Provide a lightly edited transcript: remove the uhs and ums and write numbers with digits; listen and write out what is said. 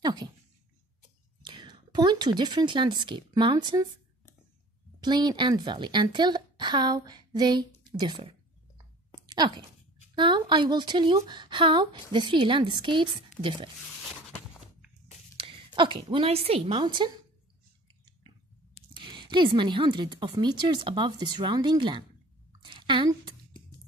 Okay. Point to different landscape, mountains, plain and valley, and tell how they differ. Okay, now I will tell you how the three landscapes differ. Okay, when I say mountain, raise many hundreds of meters above the surrounding land and